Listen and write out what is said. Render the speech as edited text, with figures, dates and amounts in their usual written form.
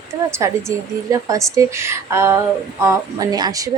দেখতে পাচ্ছ? আর যে দিদিরা ফার্স্টে মানে আশীর্বাদ।